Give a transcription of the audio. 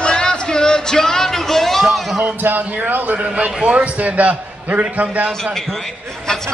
Alaska, John DeVore. John's a hometown hero living in Lake Forest, and they're going to come down and try to right?